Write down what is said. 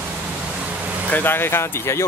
大家可以看到底下又。